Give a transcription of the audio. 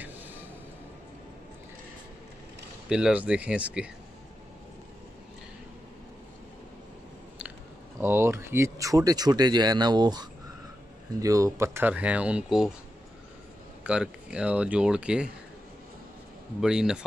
Pillars देखें इसके, और ये छोटे छोटे जो है ना वो जो पत्थर हैं उनको कर जोड़ के बड़ी नफा।